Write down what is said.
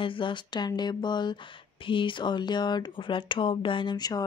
Is a standable piece or layered over a top denim shirt.